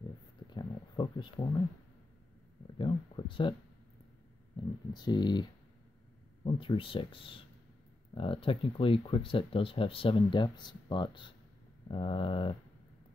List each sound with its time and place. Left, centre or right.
0.5 s a sound: centre
2.8 s speech: centre
4.6 s speech: centre